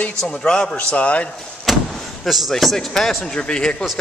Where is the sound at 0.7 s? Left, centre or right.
Left.